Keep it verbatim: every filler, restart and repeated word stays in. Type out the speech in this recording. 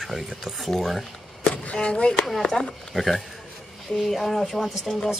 Try to get the floor. And wait, we're not done. Okay. The, I don't know if you want the stained glass.